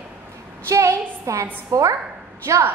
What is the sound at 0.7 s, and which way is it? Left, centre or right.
A woman's voice, right.